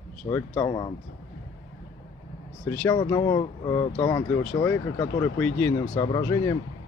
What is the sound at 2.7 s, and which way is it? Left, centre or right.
Speech, centre.